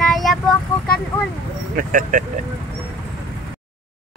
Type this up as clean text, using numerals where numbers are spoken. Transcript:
Yabo ako kanon.